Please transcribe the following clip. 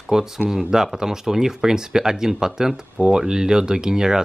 Scotsman, да, потому что у них, в принципе, один патент по ледогенерации.